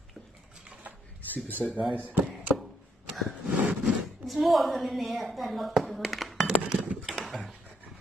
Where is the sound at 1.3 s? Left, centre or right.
Left.